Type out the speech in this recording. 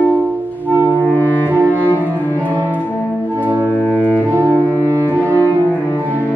(no speech)